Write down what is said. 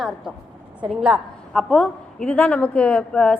அர்த்தம். சரிங்களா? அப்போது இதுதான் நமக்கு.